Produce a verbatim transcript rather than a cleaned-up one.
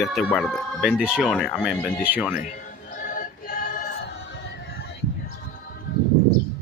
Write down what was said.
Dios te guarde. Bendiciones, amén, bendiciones.